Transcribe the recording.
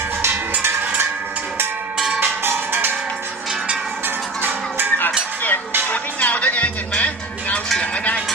สังเกตดูที่เงาตัวเองเห็นไหมเงาเฉียงมาได้